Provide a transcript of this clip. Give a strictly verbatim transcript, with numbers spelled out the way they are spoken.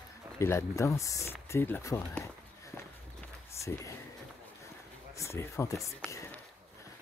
Et la densité de la forêt. C'est, c'est fantastique.